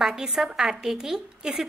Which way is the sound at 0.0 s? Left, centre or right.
Centre.